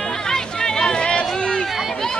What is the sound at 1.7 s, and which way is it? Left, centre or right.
Run, centre.